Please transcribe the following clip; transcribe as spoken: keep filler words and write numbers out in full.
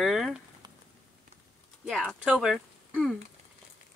Yeah, October.